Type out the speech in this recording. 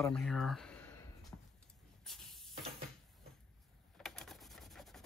Bottom here.